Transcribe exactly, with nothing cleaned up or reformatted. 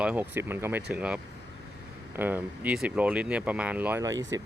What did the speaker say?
ร้อยหกสิบ มันก็ไม่ถึงแล้วครับ เอ่อยี่สิบ โลลิตรเนี่ยประมาณ ร้อย ร้อยยี่สิบ